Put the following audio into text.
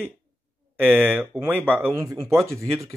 Um pote de vidro que